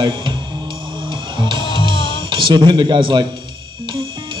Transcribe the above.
So then the guy's like,